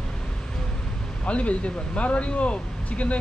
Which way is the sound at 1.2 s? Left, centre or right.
Left.